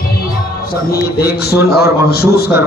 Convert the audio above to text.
सभी देख सुन और महसूस कर।